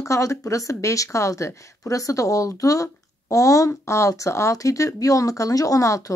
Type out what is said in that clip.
Kaldık, burası 5 kaldı. Burası da oldu 16. 6 idi. Bir onluk alınca 16.